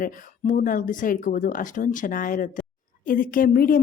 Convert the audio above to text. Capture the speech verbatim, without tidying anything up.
ಮೂರು ನಾಲ್ಕು ದಿವಸ ಇಟ್ಕೋಬೋದು, ಅಷ್ಟೊಂದು ಚೆನ್ನಾಗಿರುತ್ತೆ. ಇದಕ್ಕೆ ಮೀಡಿಯಮ್.